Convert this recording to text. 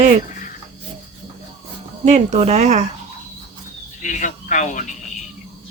เลข เน้นตัวใดค่ะ 4 กับ 9นี่